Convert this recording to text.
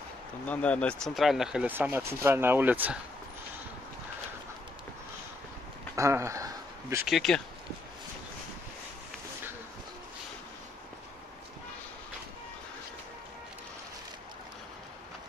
Она, наверное, из центральных или самая центральная улица в Бишкеке.